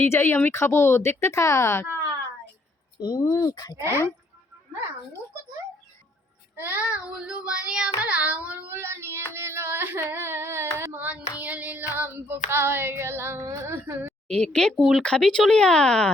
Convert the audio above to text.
যাই আমি খাবো, দেখতে থাক। খাই খাই। আমার আঙুর কোথায়? হ্যাঁ, উল্লু বানিয়ে আমার আঙুরগুলো নিয়ে নিল, মা নিয়ে নিল, আমি বোকা হয়ে গেলাম। একে কুল খাবি চলে আয়।